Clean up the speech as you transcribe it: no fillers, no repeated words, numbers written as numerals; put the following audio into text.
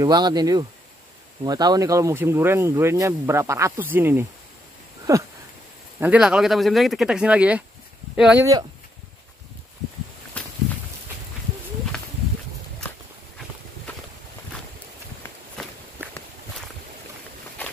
Banget nih, nggak tahu nih kalau musim durian, duriannya berapa ratus sini nih. Nantilah kalau kita musim durian kita kesini lagi ya. Yuk lanjut yuk.